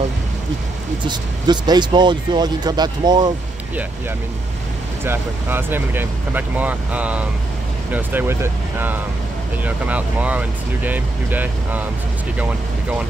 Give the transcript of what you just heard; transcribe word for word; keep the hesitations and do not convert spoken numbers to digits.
It's just, just baseball, and you feel like you can come back tomorrow? Yeah, yeah, I mean, exactly. Uh, that's the name of the game. Come back tomorrow. Um, you know, stay with it. Um, and, you know, come out tomorrow, and it's a new game, new day. Um, so just get going, get going.